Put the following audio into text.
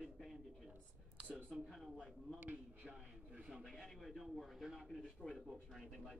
In bandages. So some kind of like mummy giant or something. Anyway, don't worry, they're not going to destroy the books or anything like